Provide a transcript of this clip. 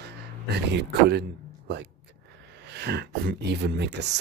And he couldn't, like, even make a